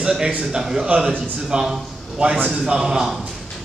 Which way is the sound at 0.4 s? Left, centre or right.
Centre.